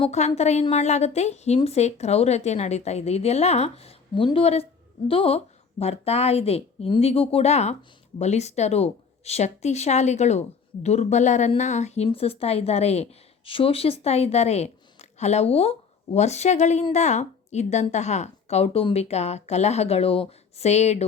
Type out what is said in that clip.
ಮುಖಾಂತರ ಏನು ಮಾಡಲಾಗುತ್ತೆ? ಹಿಂಸೆ, ಕ್ರೌರತೆ ನಡೀತಾ ಇದೆ. ಇದೆಲ್ಲ ಮುಂದುವರೆದು ಬರ್ತಾ ಇದೆ. ಇಂದಿಗೂ ಕೂಡ ಬಲಿಷ್ಠರು, ಶಕ್ತಿಶಾಲಿಗಳು ದುರ್ಬಲರನ್ನು ಹಿಂಸಿಸ್ತಾ ಇದ್ದಾರೆ, ಶೋಷಿಸ್ತಾ ಇದ್ದಾರೆ. ಹಲವು ವರ್ಷಗಳಿಂದ ಇದ್ದಂತಹ ಕೌಟುಂಬಿಕ ಕಲಹಗಳು, ಸೇಡು.